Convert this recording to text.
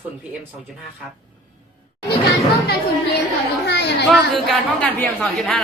ฝุ่น PM 2.5 ครับ มีการป้องกันฝุ่น PM 2.5 ยังไงบ้าง ก็คือการป้องกัน PM 2.5